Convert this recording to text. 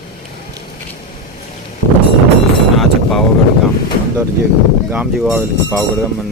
આ છે પાવાગઢ ગામ. અંદર જે ગામ જેવું આવેલું છે પાવાગઢ ગામ.